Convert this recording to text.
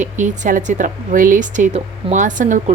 ഈ ചലച്ചിത്രം റിലീസ് ചെയ്തു മാസങ്ങൾക്കുള്ളിൽ.